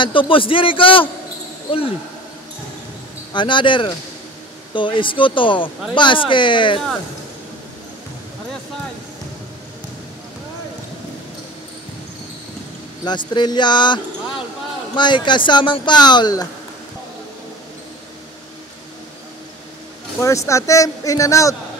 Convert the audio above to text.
To Boss Jericho. Uli. Another to Escoto. Basket. Lastrilla. May kasamang foul. First attempt, in and out.